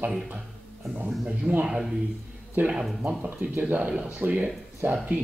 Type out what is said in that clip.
طريقة أنه المجموعة اللي تلعب بمنطقة الجزاء الأصلية ثابتين.